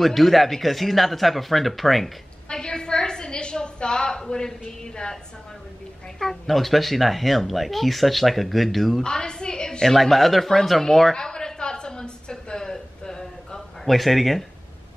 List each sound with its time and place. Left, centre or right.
0.0 s speech: centre
2.5 s a woman's voice: centre
6.1 s speech: centre
9.0 s a sound: centre
9.9 s speech: centre
11.1 s a sound: centre
13.8 s speech: centre